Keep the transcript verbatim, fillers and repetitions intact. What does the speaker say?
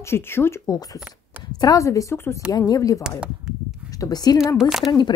Чуть-чуть уксус. Сразу весь уксус я не вливаю, чтобы сильно быстро не